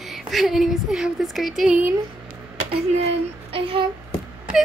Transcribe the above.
But anyways, I have this Great Dane, and then I have